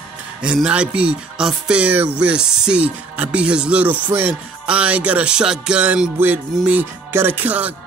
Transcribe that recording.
And I be a Pharisee. I be his little friend. I ain't got a shotgun with me. Got a